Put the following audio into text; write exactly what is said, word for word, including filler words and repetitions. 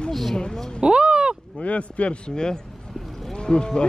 Uuu! No jest pierwszy, nie? Kurwa.